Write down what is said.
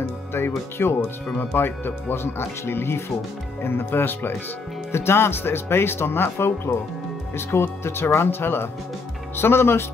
They were cured from a bite that wasn't actually lethal in the first place. The dance that is based on that folklore is called the Tarantella. Some of the most